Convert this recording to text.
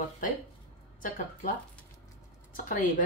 طيب حتى كتطلع تقريبا.